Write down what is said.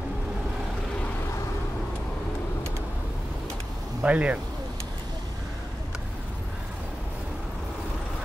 Блин.